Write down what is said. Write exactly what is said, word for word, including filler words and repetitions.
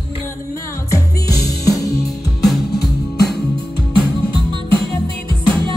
Another mouth to feed.